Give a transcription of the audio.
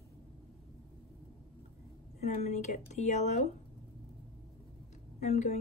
Then I'm going to get the yellow. I'm going